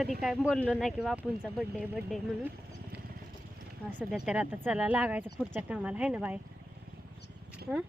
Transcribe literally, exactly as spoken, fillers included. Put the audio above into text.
कधी काय बोललो नाही की बापूंचा बड्डे बड्डे म्हणून. असं द्या तर आता चला लागायचं पुढच्या कामाला आहे ना बाय. हां.